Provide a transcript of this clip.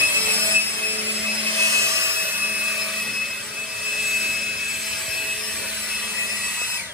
(no speech)